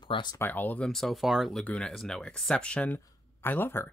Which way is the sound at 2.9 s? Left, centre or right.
Left.